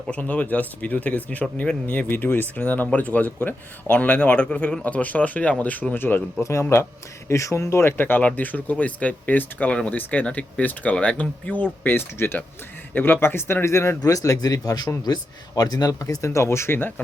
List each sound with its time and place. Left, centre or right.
0.1 s speech: left
5.9 s speech: left
6.4 s speech: left
7.9 s speech: left
14.0 s speech: left